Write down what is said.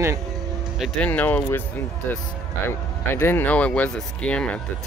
I didn't know it wasn't this. I didn't know it was a scam at the